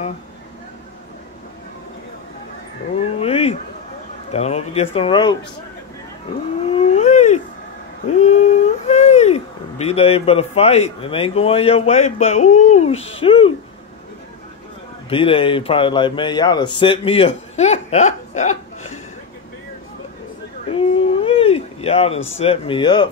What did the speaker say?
Ooh-wee. Got him up against the ropes. Ooh-wee. Ooh-wee. B-Dave better fight. It ain't going your way, but ooh, shoot. B-Dave probably like, man, y'all done set me up. Ooh-wee. Y'all done set me up.